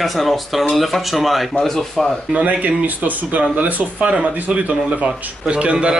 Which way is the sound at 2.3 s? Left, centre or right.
Right.